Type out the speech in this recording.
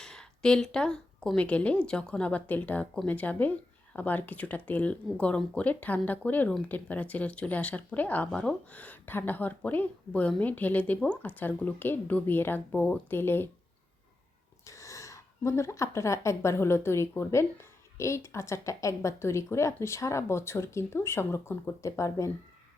তেলটা কমে গেলে, যখন আবার তেলটা কমে যাবে, আবার কিছুটা তেল গরম করে ঠান্ডা করে রুম টেম্পারেচারে চলে আসার পরে আবারও ঠান্ডা হওয়ার পরে বয়মে ঢেলে দেব। আচারগুলোকে ডুবিয়ে রাখবো তেলে। বন্ধুরা, আপনারা একবার হলেও তৈরি করবেন। এই আচারটা একবার তৈরি করে আপনি সারা বছর কিন্তু সংরক্ষণ করতে পারবেন।